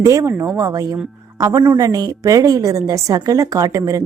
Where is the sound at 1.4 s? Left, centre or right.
Right.